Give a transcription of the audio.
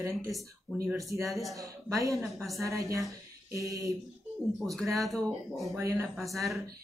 Diferentes universidades vayan a pasar allá un posgrado o vayan a pasar.